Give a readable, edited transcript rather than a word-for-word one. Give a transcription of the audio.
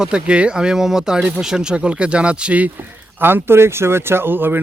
থেকে আমি মোহাম্মদ আরিফ হোসেন সকলকে জানাচ্ছি আন্তরিক শুভেচ্ছা ও অভিনন্দন।